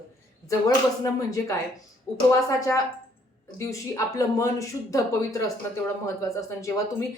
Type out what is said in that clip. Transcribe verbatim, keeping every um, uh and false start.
जवळ बसणं म्हणजे काय, उपवासाच्या दिवशी आपलं मन शुद्ध पवित्र असणं तेवढं महत्त्वाचं असतं. आणि जेव्हा तुम्ही